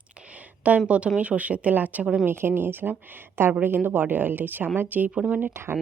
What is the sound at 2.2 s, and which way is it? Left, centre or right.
A woman's voice, right.